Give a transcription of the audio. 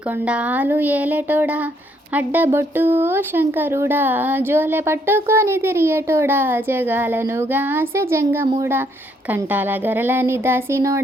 కొండాలు ఏలేటోడా, అడ్డబొట్టు శంకరుడా, జోలె పట్టుకొని తిరిగేటోడా, జగాలను గాసె జంగముడా, కంటాల గరలని దాసినోడా.